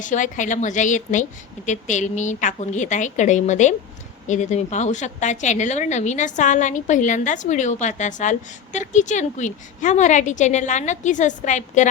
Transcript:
शिवाय खायला मजा येत नाही. इथे तेल मी टाकून घेत आहे कढईमध्ये. इथे तुम्ही पाहू शकता. चॅनलवर नवीन असाल आणि पहिल्यांदाच व्हिडिओ पाहत असाल तर किचन क्वीन ह्या मराठी चॅनलला नक्की सबस्क्राईब करा.